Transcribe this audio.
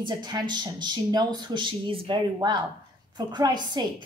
Attention. She knows who she is very well. For Christ's sake.